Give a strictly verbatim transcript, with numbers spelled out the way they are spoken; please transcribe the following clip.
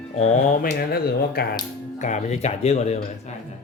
อ๋อ ไม่งั้นถ้าเกิดว่าการ์ดการ์ดมันจะการ์ดเยอะกว่าเดิมไหม ใช่ใช่